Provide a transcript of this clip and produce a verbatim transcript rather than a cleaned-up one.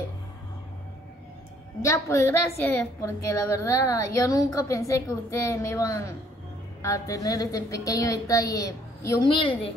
Ya pues gracias, porque la verdad yo nunca pensé que ustedes me iban a tener este pequeño detalle y humilde.